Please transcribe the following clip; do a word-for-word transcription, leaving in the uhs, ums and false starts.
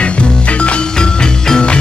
(no speech)